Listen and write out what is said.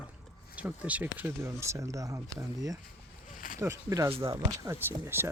Çok teşekkür ediyorum Selda hanımefendiye. Dur, biraz daha var. Açayım Yaşar.